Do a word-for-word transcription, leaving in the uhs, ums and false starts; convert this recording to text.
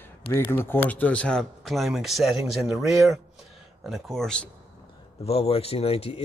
Vehicle, of course, does have climbing settings in the rear, and of course the Volvo X C ninety.